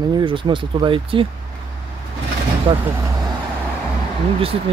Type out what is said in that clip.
Я не вижу смысла туда идти, так как, ну, действительно.